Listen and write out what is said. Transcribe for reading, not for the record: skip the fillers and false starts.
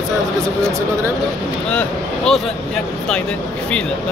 Zgazowującego drewno? Może jak znajdę chwilę.